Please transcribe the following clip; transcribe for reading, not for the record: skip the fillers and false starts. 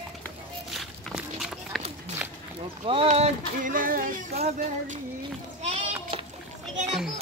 Waqad ila sabri.